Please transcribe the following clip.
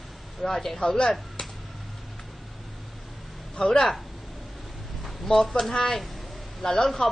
Rồi chạy thử lên. Thử nè. 1 phần 2 là lớn 0.